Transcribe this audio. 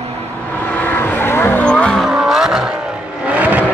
(no speech)